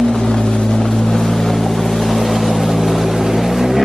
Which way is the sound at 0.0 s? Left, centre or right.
Left.